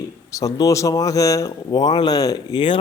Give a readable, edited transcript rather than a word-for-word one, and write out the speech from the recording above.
சந்தோஷமாக வாழ.